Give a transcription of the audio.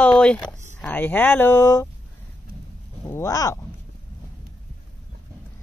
Hi, hello. Wow.